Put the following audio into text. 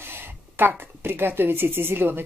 Как приготовить эти зеленые